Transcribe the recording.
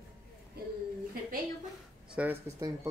El repello, pues. Sabes que estoy un poco.